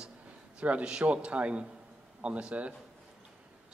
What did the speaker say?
Throughout his short time on this earth.